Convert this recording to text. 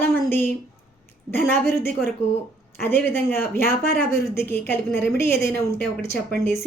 చాలామంది ధనాభివృద్ధి కొరకు, అదేవిధంగా వ్యాపార అభివృద్ధికి కలిపిన రెమెడీ ఏదైనా ఉంటే ఒకటి చెప్పండి.